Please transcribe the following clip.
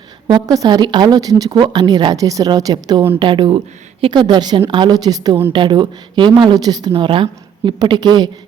ఒక్కసారి ఆలోచించుకో అని రాజేశ్వరరావు చెప్తూ ఉంటాడు. ఇక దర్శన్ ఆలోచిస్తూ ఉంటాడు. ఏం ఆలోచిస్తున్నావురా? ఇప్పటికే